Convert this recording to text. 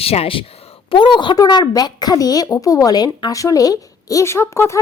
বিশ্বাস। পুরো ঘটনার ব্যাখ্যা দিয়ে অপু বলেন, আসলে এসব কথা।